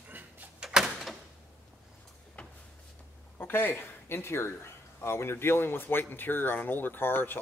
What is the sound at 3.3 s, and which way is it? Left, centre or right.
A man's voice, left.